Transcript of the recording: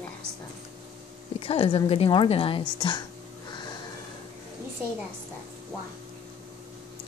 That stuff? Because I'm getting organized. You say that stuff. Why?